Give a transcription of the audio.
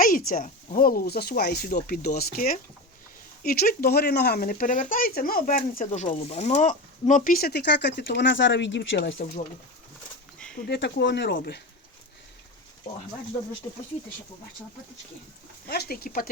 Голову засуває сюди під доски. І чуть догори ногами не перевертається, но обернеться до жолуба. Но пісяти какати, то вона зараз відівчилася в жолоб. Туди такого не робить. О, бач, добре, що ти посвітиш, я побачила патички. Бачите, які патички.